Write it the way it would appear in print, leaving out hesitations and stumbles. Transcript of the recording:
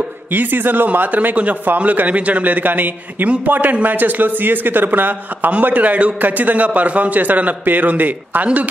ఈ సీజన్లో మాత్రమే కొంచెం ఫామ్లో కనిపించడం లేదు, కానీ ఇంపార్టెంట్ మ్యాచెస్లో సిఎస్కే తరపున అంబటి రాయుడు ఖచ్చితంగా పర్ఫామ్ చేస్తాడన్న పేరుంది. అందుకే.